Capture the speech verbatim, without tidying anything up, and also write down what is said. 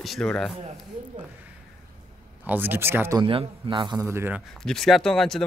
Ishlayveradi. Hozir gips kartonni ham narxini bilib beraman. Gips karton qanchadan?